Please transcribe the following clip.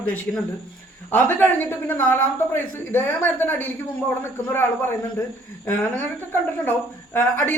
ഉദ്ദേശിക്കുന്നുണ്ട്. അത് കഴിഞ്ഞിട്ട് പിന്നെ നാലാമത്തെ പ്രൈസ് ഇതേമാതിരി തന്നെ അടിയിലേക്ക് പോകുമ്പോൾ അവിടെ നിൽക്കുന്ന ഒരാൾ പറയുന്നുണ്ട്, നിങ്ങളൊക്കെ കണ്ടിട്ടുണ്ടാവും, അടിയിൽ.